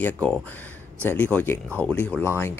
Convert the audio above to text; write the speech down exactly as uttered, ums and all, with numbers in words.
一個即係呢個型號呢條 line。